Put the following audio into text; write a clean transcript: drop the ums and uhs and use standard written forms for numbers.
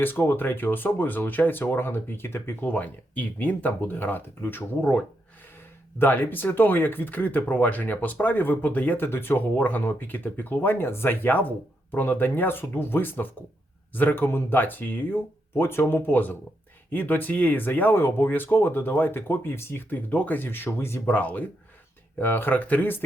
Обов'язково третьою особою залучається орган опіки та піклування, і він там буде грати ключову роль. Далі, після того, як відкрите провадження по справі, ви подаєте до цього органу опіки та піклування заяву про надання суду висновку з рекомендацією по цьому позову. І до цієї заяви обов'язково додавайте копії всіх тих доказів, що ви зібрали, характеристики.